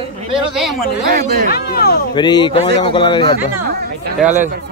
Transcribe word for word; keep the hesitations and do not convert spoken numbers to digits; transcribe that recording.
Pero démosle, démosle. Pero ¿y cómo estamos con la alergia, pues? ¿Qué alergia?